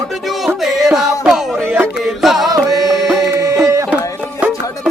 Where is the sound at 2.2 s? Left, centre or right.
Centre.